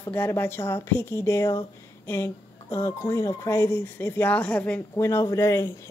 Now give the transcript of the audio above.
Forgot about y'all, Picky Dale and Queen of Crazies. If y'all haven't went over there and